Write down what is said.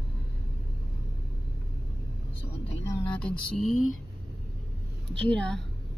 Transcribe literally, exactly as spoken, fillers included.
So, antayin lang natin si Gina.